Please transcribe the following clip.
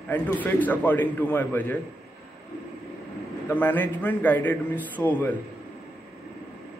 And to fix according to my budget. The management guided me so well.